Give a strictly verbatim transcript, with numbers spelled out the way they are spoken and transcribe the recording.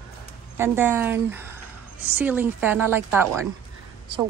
And then ceiling fan, I like that one. So